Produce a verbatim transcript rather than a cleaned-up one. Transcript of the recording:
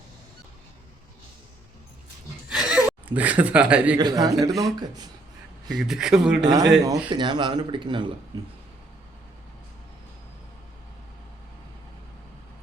ഇതൊക്കെ സാരിയൊക്കെ. ആ, എന്നിട്ട് നോക്ക്. ഇതൊക്കെ വീടില്ലേ? ആ, നോക്ക്, ഞാൻ ഭാവന പിടിക്കണല്ലോ.